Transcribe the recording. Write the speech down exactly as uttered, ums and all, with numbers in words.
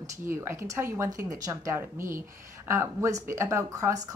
To you. I can tell you one thing that jumped out at me uh, was about cross.